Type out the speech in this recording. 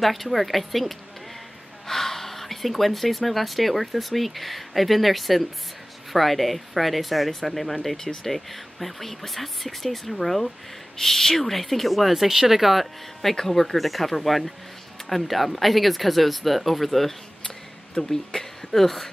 Back to work. I think Wednesday's my last day at work this week. I've been there since Friday. Friday, Saturday, Sunday, Monday, Tuesday. Wait, was that 6 days in a row? Shoot, I think it was. I should have got my coworker to cover one. I'm dumb. I think it's because it was over the week. Ugh.